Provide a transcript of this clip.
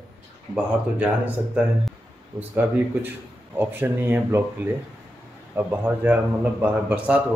बाहर तो जा नहीं सकता है, उसका भी कुछ ऑप्शन नहीं है ब्लॉग के लिए। अब बाहर जा मतलब बाहर बरसात हो।